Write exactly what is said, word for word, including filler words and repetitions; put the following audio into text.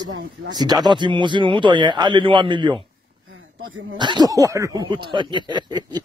Sìgá tán ti mu sínú mọ́tò yẹn á lé ní one million. Tó wà nínú mọ́tò yẹn.